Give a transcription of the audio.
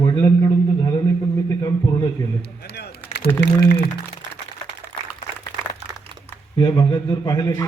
वडिलांकडून तर झालं नाही, पण मी ते काम पूर्ण केलं. त्याच्यामुळे या भागात जर पाहायला गेलं.